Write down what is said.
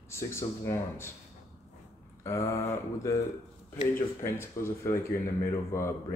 Six of Wands. With the Page of Pentacles, I feel like you're in the middle of a